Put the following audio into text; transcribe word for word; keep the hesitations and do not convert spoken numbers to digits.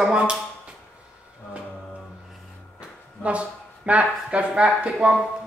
Someone? Um, Nice. Matt, go for Matt, pick one.